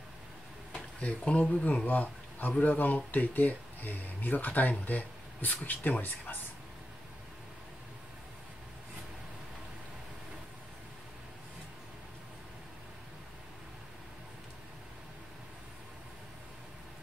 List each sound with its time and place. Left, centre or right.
1.0 s a man's voice: left